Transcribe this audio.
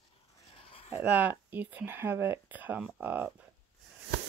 Like that, you can have it come up.